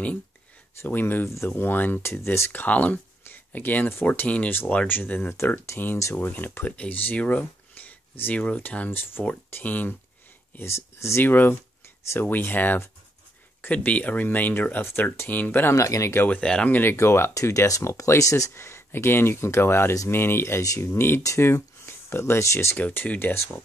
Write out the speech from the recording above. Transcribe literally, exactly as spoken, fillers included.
So we move the one to this column. Again, the fourteen is larger than the thirteen, so we're gonna put a zero. zero times fourteen is zero. So we have, could be a remainder of thirteen, but I'm not gonna go with that. I'm gonna go out two decimal places. Again, you can go out as many as you need to, but let's just go two decimal